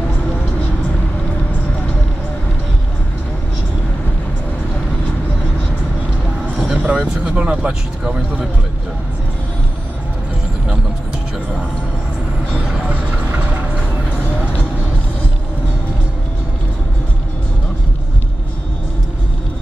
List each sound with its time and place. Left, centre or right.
6.7 s vehicle: right
7.2 s speech: centre
12.5 s vehicle: centre